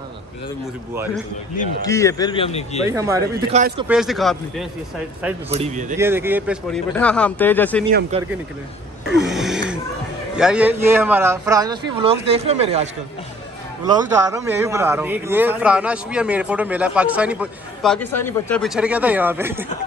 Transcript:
मुझे बुआ रही नहीं की है, फिर भी हमने की है भाई। हमारे भी दिखा इसको, पेज दिखा अपनी। पेज ये साइड पे पड़ी हुई है, ये देखिए ये पेज पड़ी है बेटा। हाँ, हम तेरे जैसे नहीं, हम करके निकले यार। ये हमारा फरहान हाशमी व्लॉग्स देख रहे हो मेरे, आजकल व्लॉग्स डाल रहा हूँ, मैं भी बना रहा हूँ। ये फरहान हाशमी है, मेरे फोटो मिला। पाकिस्तानी बच्चा बिछड़ गया था यहाँ पे।